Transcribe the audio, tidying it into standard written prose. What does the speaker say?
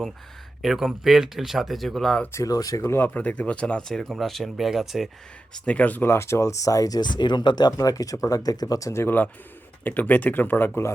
এবং এরকম বেল্ট টেল সাথে যেগুলো ছিল সেগুলো আপনারা দেখতে পাচ্ছেন আছে। এরকম রাশিয়ান ব্যাগ আছে, স্নিকার্সগুলো আসছে অল সাইজেস। এই রুমটাতে আপনারা কিছু প্রোডাক্ট দেখতে পাচ্ছেন যেগুলো একটু ব্যতিক্রম প্রোডাক্টগুলো।